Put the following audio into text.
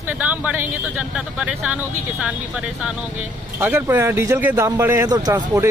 में दाम बढ़ेंगे तो जनता तो परेशान होगी, किसान भी परेशान होंगे। अगर डीजल के दाम बढ़े हैं तो ट्रांसपोर्ट।